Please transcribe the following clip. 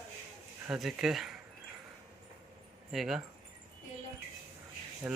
ಅದಕ್ಕೆ ಈಗ.